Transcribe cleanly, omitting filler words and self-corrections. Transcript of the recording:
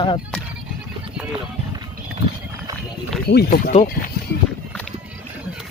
Uy, paputok.